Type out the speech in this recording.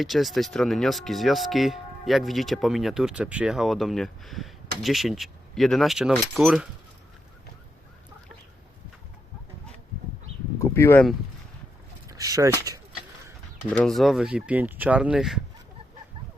Z tej strony Nioski z wioski. Jak widzicie po miniaturce przyjechało do mnie 10, 11 nowych kur. Kupiłem 6 brązowych i 5 czarnych.